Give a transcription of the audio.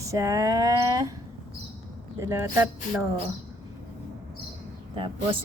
Isa, dalawa, tatlo. Tapos,